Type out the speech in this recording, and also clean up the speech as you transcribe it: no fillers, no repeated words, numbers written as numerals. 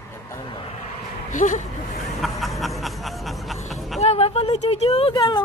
Wah, Bapak lucu juga loh.